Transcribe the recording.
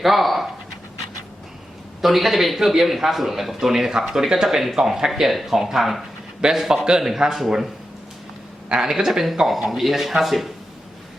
ก็ ตัวนี้ก็จะเป็นเครื่อง BF 150เหมือนกับตัวนี้นะครับ ตัวนี้ก็จะเป็นกล่องแพ็กเกจของทาง Best Fokker 150อันนี้ก็จะเป็นกล่องของ BH 50